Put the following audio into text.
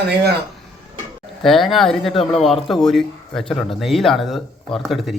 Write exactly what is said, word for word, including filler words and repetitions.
നെയ്യ് വേണം. തേങ്ങ അരിഞ്ഞിട്ട് നമ്മൾ വറുത്ത് കോരി വെച്ചിട്ടുണ്ട്. നെയ്യിലാണിത് വറുത്തെടുത്തിരിക്കുന്നത്.